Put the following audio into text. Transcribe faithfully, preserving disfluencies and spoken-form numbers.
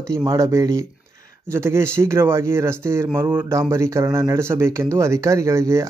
ಮಾಡಬೇಡಿ. ಜೊತೆಗೆ ಶೀಘ್ರವಾಗಿ ರಸ್ತೆ ಮರು ಡಾಂಬರೀಕರಣ ನಡೆಸಬೇಕೆಂದು ಅಧಿಕಾರಿಗಳಿಗೆ.